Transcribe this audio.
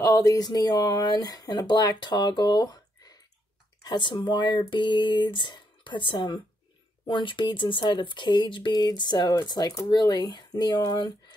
All these neon and a black toggle. Had some wire beads, put some orange beads inside of cage beads, so it's like really neon.